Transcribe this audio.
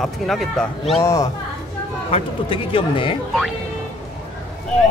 아프긴 하겠다. 와, 발톱도 되게 귀엽네.